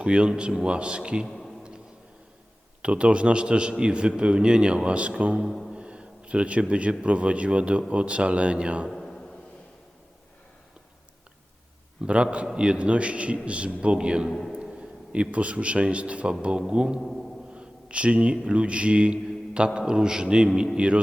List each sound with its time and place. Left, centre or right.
0.0 s a man's voice: centre
1.3 s a sound: centre
2.8 s a man's voice: centre
5.5 s speech: centre
5.7 s a sound: centre
7.0 s a man's voice: centre
8.9 s a sound: centre
12.0 s a man's voice: centre
17.0 s a man's voice: centre
17.5 s a man's voice: centre